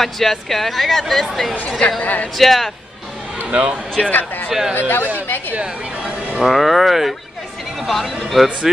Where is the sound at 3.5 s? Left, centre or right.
Right.